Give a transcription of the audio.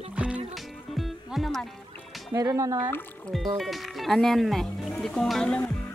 Nga naman. Meron na naman? Ano yan, me? Hindi ko nga alam.